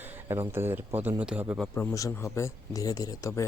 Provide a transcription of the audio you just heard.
এবং তাদের পদোন্নতি হবে বা প্রমোশন হবে ধীরে ধীরে। তবে।